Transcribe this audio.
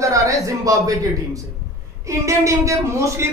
आ रहे हैं जिम्बाब्वे की टीम से। इंडियन टीम के मोस्टली।